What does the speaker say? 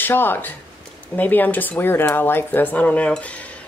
Shocked. Maybe I'm just weird and I like this. I don't know.